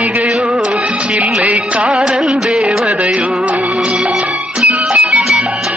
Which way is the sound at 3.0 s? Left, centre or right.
Right.